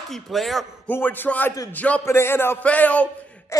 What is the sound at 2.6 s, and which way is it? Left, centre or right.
Speech, left.